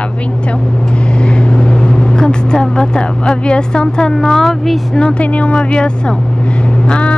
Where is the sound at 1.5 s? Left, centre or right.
Left; by 4.7 s centre.